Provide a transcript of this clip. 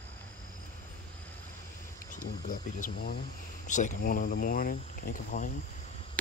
It's a little guppy this morning. Second one of the morning. Can't complain.